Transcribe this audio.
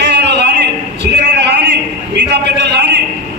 కానీ, సుందరన్న కానీ, మిగతా పెద్దలు కానీ.